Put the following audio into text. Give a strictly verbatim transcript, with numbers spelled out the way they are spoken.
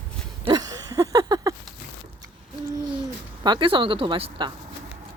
음. 밖에서 먹으니까 더 맛있다.